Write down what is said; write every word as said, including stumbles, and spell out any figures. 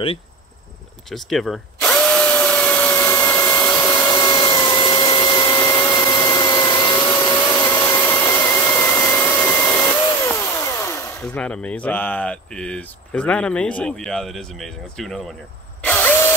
Ready? Just give her. Isn't that amazing? That is Isn't that amazing? Cool. Yeah, that is amazing. Let's do another one here.